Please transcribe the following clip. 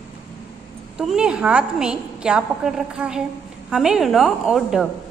तुमने हाथ में क्या पकड़ रखा है? हमें ण और ड।